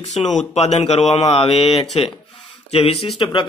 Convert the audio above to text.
ઉત્પાદન કરવામાં આવે છે, જે વિશિષ્ટ પ્રકાર.